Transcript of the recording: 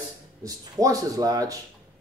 Is twice as large.